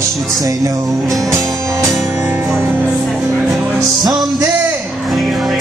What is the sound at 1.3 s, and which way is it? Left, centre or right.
Music, right.